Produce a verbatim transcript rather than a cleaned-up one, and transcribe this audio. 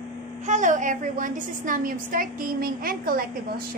Hello everyone, this is Nami of Start Gaming and Collectibles.